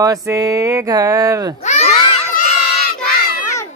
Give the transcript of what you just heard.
से घर।